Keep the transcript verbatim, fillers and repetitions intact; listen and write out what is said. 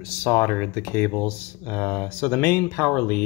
Soldered the cables. Uh, so the main power lead.